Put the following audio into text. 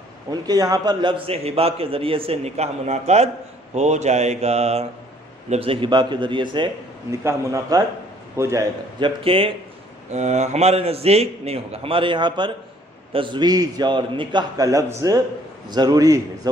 उनके यहाँ पर लफ्ज़ हिबा के ज़रिए से निकाह मुनाक़द हो जाएगा, लफ्ज़ हिबा के ज़रिए से निकाह मुनाक़द हो जाएगा, जबकि हमारे नज़दीक नहीं होगा। हमारे यहाँ पर तज़वीज और निकाह का लफ्ज़ ज़रूरी है।